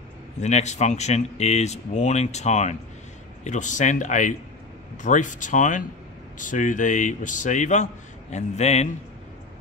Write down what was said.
The next function is warning tone. It'll send a brief tone to the receiver and then